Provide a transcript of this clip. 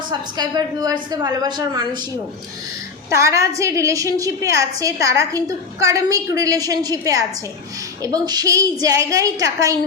Subscriber, ভিউয়ার্সদের ভালোবাসার মানুষই হোক, তারা যে রিলেশনশিপে আছে তারা কিন্তু কার্মিক রিলেশনশিপে আছে এবং সেই জায়গায় টাকা।